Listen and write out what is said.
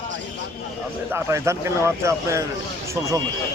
আমি 28 ধান কিনলাম হচ্ছে আপনার 1600 করে।